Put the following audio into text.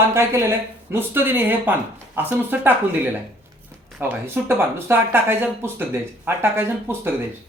पान काय केलेलं आहे, नुसतं तिने हे पान असं नुसतं टाकून दिलेलं आहे. हो का, हे सुट्टं पान नुसतं आत टाकायचं आणि पुस्तक द्यायचं, आत टाकायचं आणि पुस्तक द्यायचं.